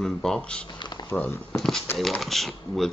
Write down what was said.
Box from AwoX.